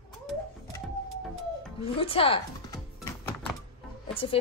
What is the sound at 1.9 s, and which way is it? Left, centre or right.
Speech, centre.